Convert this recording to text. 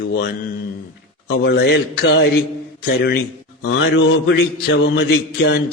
അവളയൽക്കാരി തരുണി ആരോ പിടിച്ചവമതിക്കാൻ.